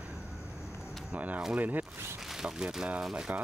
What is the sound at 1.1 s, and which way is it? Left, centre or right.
Speech, right.